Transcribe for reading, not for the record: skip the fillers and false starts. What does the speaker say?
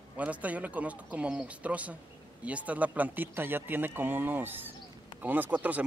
Bueno, esta yo le conozco como monstruosa. Y esta es la plantita, ya tiene como unas 4 semanas.